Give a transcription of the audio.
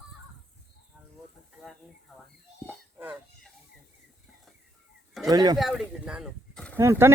જોઈ લો. આવડી ગયું નાનું. હું તને.